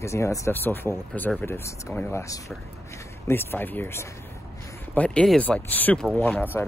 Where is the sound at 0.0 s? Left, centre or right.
Left.